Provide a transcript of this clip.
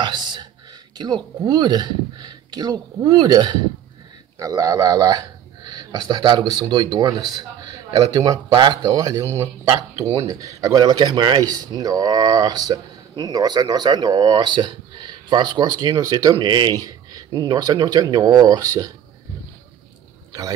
Nossa, que loucura! Que loucura! Olha lá, olha lá, olha lá. As tartarugas são doidonas. Ela tem uma pata, olha, uma patona. Agora ela quer mais. Nossa, nossa, nossa, nossa. Faço cosquinha em você também. Nossa, nossa, nossa. Olha lá.